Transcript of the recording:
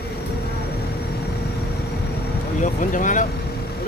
โอ้ยเดี๋ยวฝนจะมาแล้ว